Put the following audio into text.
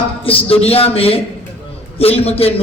इस दुनिया में इल्म के।